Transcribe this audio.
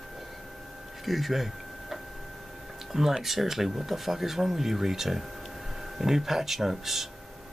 Excuse me. I'm like, seriously, what the fuck is wrong with you, Ritu? The new patch notes.